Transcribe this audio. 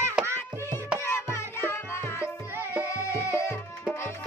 हाथी देवरवा से।